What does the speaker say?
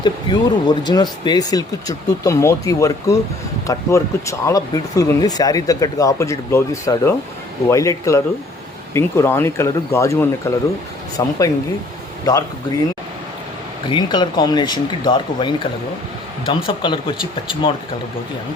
Pure original space silk, చుట్టూతో Moti work, cut work, చాలా బ్యూటిఫుల్గా ఉంది. శారీ తగ్గట్టుగా ఆపోజిట్ బ్లౌజ్ ఇస్తాడు. Violet colour, pink రాణి కలరు, గాజు ఉన్న కలరు, సంపంగి, dark green, green colour కాంబినేషన్కి dark wine colour, Thums Up కలర్కి వచ్చి పచ్చి మామిడి కలర్ బ్లౌజ్. ఎంత